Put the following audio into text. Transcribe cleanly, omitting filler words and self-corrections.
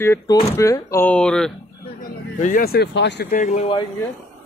ये टोल पे और भैया से फास्ट टैग लगवाएंगे।